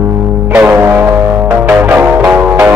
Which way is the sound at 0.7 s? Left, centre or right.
Right.